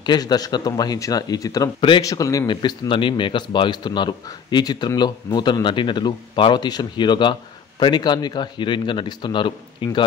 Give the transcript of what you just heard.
ముఖేష్ దర్శకత్వం వహించిన ఈ చిత్రం ప్రేక్షకుల్ని మెప్పిస్తుందని మేకర్స్ భావిస్తున్నారు. ఈ చిత్రంలో నూతన నటీనటులు పార్వతీశం హీరోగా, ప్రణికాన్విక హీరోయిన్గా నటిస్తున్నారు. ఇంకా